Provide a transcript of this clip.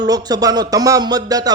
લોકસભાનો તમામ મતદાતા.